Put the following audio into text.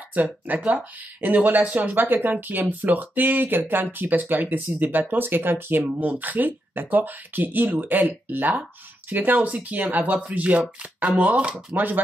D'accord? Une relation, je vois quelqu'un qui aime flirter, quelqu'un qui, parce qu'avec les six des bâtons, c'est quelqu'un qui aime montrer, d'accord? Qui il ou elle là. C'est quelqu'un aussi qui aime avoir plusieurs amours. Moi, je vois.